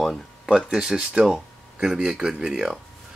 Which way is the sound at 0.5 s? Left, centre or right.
Centre.